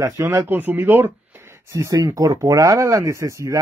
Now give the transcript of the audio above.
Al consumidor. Si se incorporara la necesidad